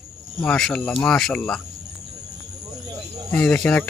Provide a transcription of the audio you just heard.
মাশাল্লাহ মাশাল্লাহ। এই দেখেন একটা।